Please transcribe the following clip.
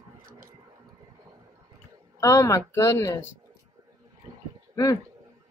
Oh my goodness.